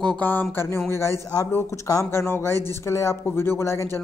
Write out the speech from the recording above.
को काम करने होंगे गाइस, आप लोगों को कुछ काम करना होगा गाइस, जिसके लिए आपको वीडियो को like and channel.